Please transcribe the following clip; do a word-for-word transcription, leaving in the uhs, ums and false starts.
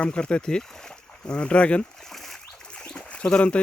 काम करतायत हे ड्रॅगन. साधारणतः.